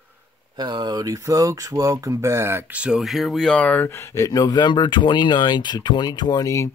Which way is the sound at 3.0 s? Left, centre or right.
Centre.